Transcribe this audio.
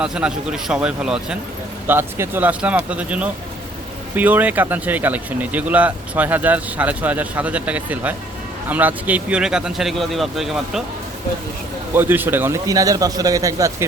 আছেন? আশা করি সবাই ভালো আছেন। তো আজকে চলে আসলাম আপনাদের জন্য পিওরে কাতান শাড়ি কালেকশন নিয়ে, যেগুলো 6000, 6500, 7000 টাকায় সেল হয়। আমরা আজকে এই পিওরে কাতান শাড়িগুলো দিব আপনাদেরকে মাত্র 3500 টাকা, অনলি 3500 টাকায় থাকবে আজকে।